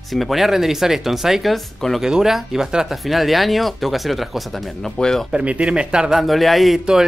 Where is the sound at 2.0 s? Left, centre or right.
Centre.